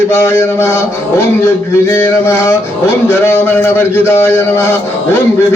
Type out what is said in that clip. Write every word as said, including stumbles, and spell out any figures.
నమః. ఓం యజ్వినే నమః. ఓం జరామరణవర్జితాయ నమః. ఓం.